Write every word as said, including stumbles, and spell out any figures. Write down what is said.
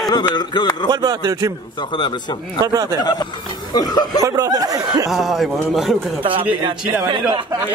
No, pero creo que el rojo. ¿Cuál probaste, Luchín? Está bajando la presión. ¿Cuál probaste? ¿Cuál probaste? Ay, bueno, maluca. Chile, el chile habanero.